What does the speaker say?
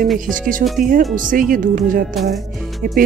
में खिचखिच होती है उससे ये दूर हो जाता है। ये।